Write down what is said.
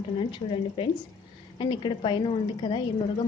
చూడండి friends. And ఇక్కడ పైన ఉంది కదా ఈ నురగ.